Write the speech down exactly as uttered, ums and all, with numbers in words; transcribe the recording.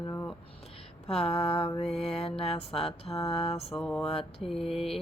นุภาเวนัสทธาโสที